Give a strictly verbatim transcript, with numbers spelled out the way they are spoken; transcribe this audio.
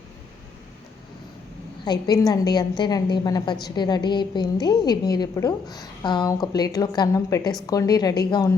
అయిపోయిందండి, అంతేనండి, మన పచ్చడి రెడీ అయిపోయింది. మీరు ఇప్పుడు ఒక ప్లేట్లో అన్నం పెట్టేసుకోండి, రెడీగా.